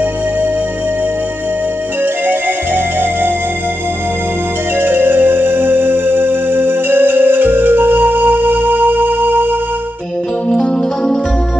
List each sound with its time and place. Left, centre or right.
2.2 s music: right
4.7 s music: right
10.5 s music: centre